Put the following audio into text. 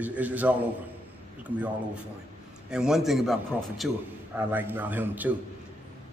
It's all over. It's going to be all over for him. And one thing about Crawford, too, I like about him, too.